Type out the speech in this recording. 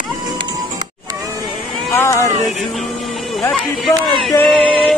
Arzu, happy birthday.